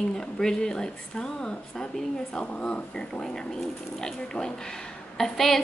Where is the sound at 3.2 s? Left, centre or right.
Centre.